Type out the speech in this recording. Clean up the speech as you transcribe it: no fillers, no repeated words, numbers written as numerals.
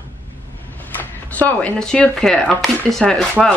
So in the toolkit, I'll keep this out as well.